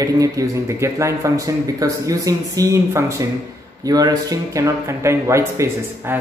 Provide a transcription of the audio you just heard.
Getting it using the getLine function, because using cin function, your string cannot contain white spaces.